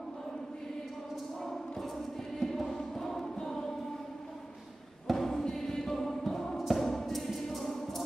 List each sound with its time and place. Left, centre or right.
2.3 s music: centre
5.0 s a sound: centre
6.7 s thump: centre